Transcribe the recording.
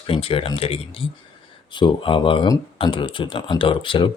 Explain చేయడం జరిగింది. So ఆ భాగం అందులో చూద్దాం. అంతవరకు సెలవు.